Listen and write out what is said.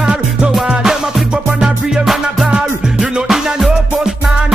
So all them a flip up and a rear and a bar. You know in a no post nah.